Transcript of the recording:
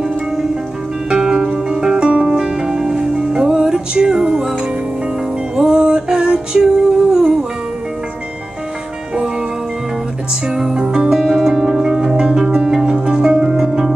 What a duo, what a duo, what a two.